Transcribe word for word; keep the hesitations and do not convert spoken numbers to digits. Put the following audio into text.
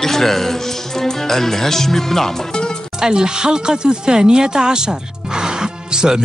إخراج الهاشمي بن عمر. الحلقة الثانية عشر. سامي.